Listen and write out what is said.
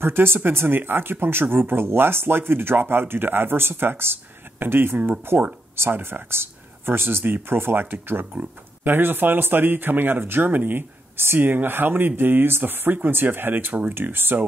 Participants in the acupuncture group were less likely to drop out due to adverse effects and to even report side effects versus the prophylactic drug group. Now here's a final study coming out of Germany seeing how many days the frequency of headaches were reduced. So